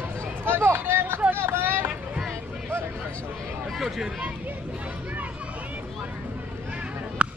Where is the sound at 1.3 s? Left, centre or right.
Right.